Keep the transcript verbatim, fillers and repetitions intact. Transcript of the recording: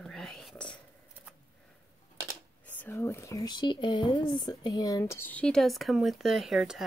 All right. So here she is, and she does come with the hair tie.